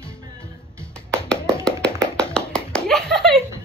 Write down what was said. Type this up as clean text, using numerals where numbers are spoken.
Yay!